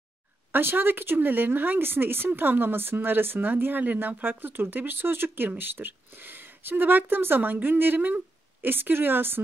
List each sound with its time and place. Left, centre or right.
0.5 s speech: right